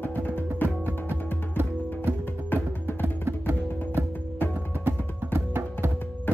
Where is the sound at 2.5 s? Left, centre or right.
Left.